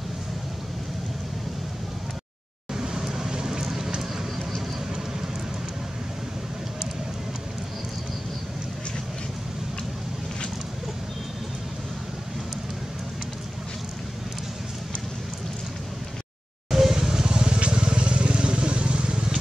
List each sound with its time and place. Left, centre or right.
2.7 s vehicle: centre
16.7 s vehicle: centre
17.5 s vehicle: right